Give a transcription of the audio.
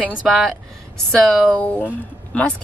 Same spot. So my skin.